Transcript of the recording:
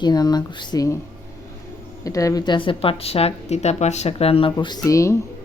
কি রান্না করছি। এটার ভিতরে আছে পাট শাক, তিতা পাট শাক রান্না করছি।